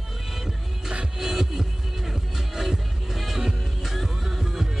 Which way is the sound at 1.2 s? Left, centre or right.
Centre.